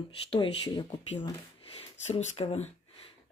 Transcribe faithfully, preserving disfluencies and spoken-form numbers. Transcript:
Что еще я купила с русского?